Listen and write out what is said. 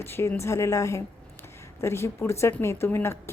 Change झालेला आहे. तर ही पुडचटणी तुम्ही नक्की.